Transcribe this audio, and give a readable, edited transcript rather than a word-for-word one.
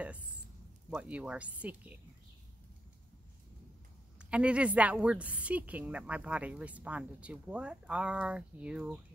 What you are seeking. And it is that word seeking that my body responded to. What are you